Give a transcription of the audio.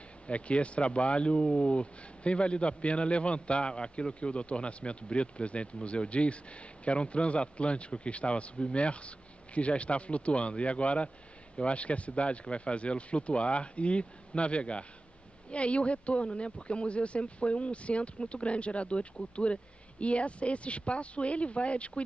É que esse trabalho tem valido a pena levantar aquilo que o Dr. Nascimento Brito, presidente do museu, diz, que era um transatlântico que estava submerso, que já está flutuando. E agora eu acho que é a cidade que vai fazê-lo flutuar e navegar. E aí o retorno, né? Porque o museu sempre foi um centro muito grande, gerador de cultura. E esse espaço ele vai adquirir.